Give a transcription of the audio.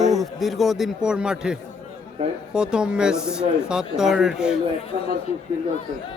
দীর্ঘদিন পর মাঠে প্রথম ম্যাচ সাত্তার।